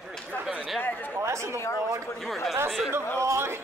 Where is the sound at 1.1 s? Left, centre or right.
Right.